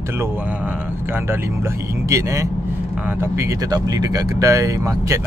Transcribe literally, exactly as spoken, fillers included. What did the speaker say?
Telur ha, sekarang dah lima belas ringgit eh. Ha, tapi kita tak beli dekat kedai market.